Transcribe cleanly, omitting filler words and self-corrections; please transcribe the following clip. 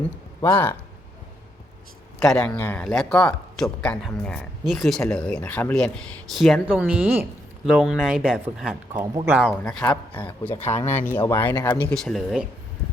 ว่า กระดังงาและก็จบการทำงาน นี่คือเฉลยนะครับเรียนเขียนตรงนี้ลงในแบบฝึกหัดของพวกเรานะครับครูจะค้างหน้านี้เอาไว้นะครับ นี่คือเฉลย